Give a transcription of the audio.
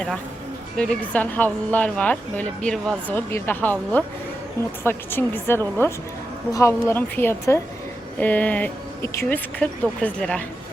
Lira. Böyle güzel havlular var. Böyle bir vazo, bir de havlu. Mutfak için güzel olur. Bu havluların fiyatı 249 lira.